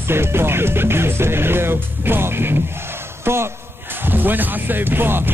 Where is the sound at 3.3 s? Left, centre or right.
Right.